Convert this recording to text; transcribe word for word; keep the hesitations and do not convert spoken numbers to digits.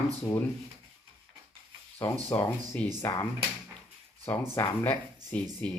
ศูนย์ สองสอง สี่สาม สองสาม และ สี่สี่